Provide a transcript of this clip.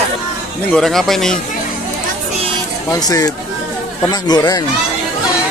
Ini goreng apa ini? Pangsit. Pangsit. Pernah goreng?